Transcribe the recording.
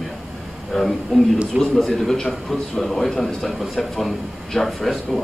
Mehr. Um die ressourcenbasierte Wirtschaft kurz zu erläutern, ist ein Konzept von Jacques Fresco,